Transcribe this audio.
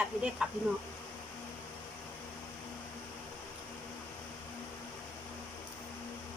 บอยู่เด้อค่ะพี่น้อง